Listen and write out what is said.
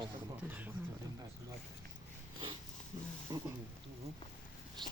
Ти що?